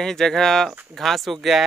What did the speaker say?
कहीं जगह घास उग गया है।